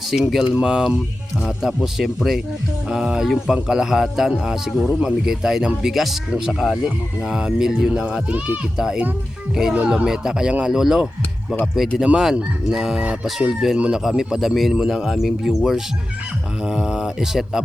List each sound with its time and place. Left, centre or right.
0.1 s speech: centre